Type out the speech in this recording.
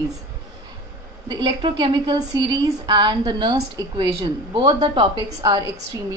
The electrochemical series and the Nernst equation, both the topics are extremely